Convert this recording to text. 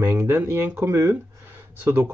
Mängden i en kommun. Så då